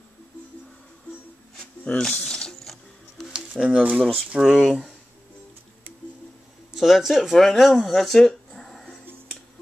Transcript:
There's another little sprue. So that's it for right now. That's it.